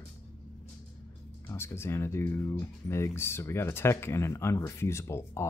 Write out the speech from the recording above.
Koska Xanadu, Migs. So we got a tech and an unrefusable.